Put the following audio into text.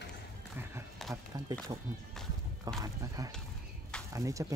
พาท่านไปชม ก่อนนะคะ อันนี้จะเป็น